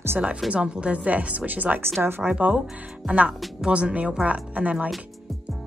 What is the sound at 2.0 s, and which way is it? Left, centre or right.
Speech, right.